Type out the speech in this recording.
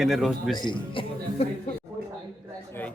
Roast বেশি। এই।